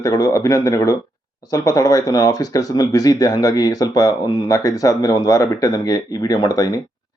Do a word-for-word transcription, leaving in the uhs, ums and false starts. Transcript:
ಅಭಿನಂದನೆಗಳು. ಸ್ವಲ್ಪ ತಡವಾಯಿತು, ನಾನು ಆಫೀಸ್ ಕೆಲಸದ ಮೇಲೆ ಬ್ಯುಸಿ ಇದ್ದೆ, ಹಾಗಾಗಿ ಸ್ವಲ್ಪ ಒಂದು ನಾಲ್ಕೈದು ದಿವಸ ಆದಮೇಲೆ ಒಂದು ವಾರ ಬಿಟ್ಟೆ ನಮಗೆ ಈ ವಿಡಿಯೋ ಮಾಡ್ತಾ ಇದೀನಿ.